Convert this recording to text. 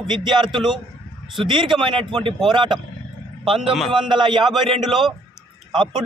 విద్యార్థులు సుదీర్ఘమైనటువంటి పోరాటం 1952లో అప్పుడు.